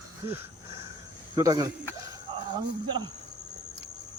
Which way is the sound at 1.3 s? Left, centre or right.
Centre.